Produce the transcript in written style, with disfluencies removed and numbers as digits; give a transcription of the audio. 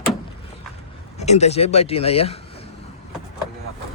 ఇంతసేపు పట్టింది అయ్యా.